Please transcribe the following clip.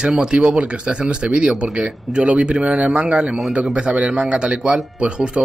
Es el motivo por el que estoy haciendo este vídeo, porque yo lo vi primero en el manga, en el momento que empecé a ver el manga tal y cual, pues justo